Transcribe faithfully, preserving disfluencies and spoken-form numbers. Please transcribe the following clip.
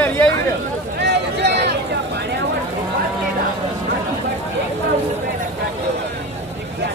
पाण्यावर.